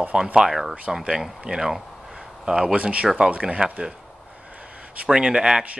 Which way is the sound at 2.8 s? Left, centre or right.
Right.